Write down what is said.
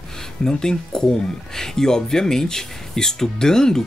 Não tem como. E, obviamente, estudando